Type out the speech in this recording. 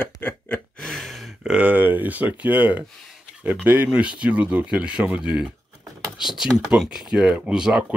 Isso aqui é bem no estilo do que ele chama de steampunk, que é usar